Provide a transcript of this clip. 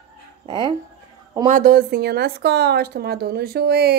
né? Uma dorzinha nas costas, uma dor no joelho.